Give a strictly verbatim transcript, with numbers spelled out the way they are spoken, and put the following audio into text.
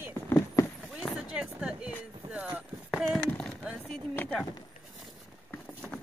We suggest is uh, ten centimeter.